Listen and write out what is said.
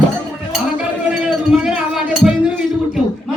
అవకాశం కదా దుమ్మగారు అవాటే పోయింది, నువ్వు ఇటు పుట్టావు.